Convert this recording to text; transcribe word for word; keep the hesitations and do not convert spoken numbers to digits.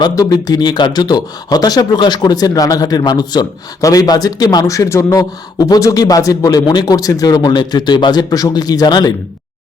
বরাদ্দ বৃদ্ধি নিয়ে কার্যত হতাশা প্রকাশ করেছেন রানাঘাটের মানুষজন। তবে এই বাজেটকে মানুষের জন্য উপযোগী বাজেট বলে মনে করছেন তৃণমূল নেতৃত্ব। এই বাজেট প্রসঙ্গে কি জানালেন?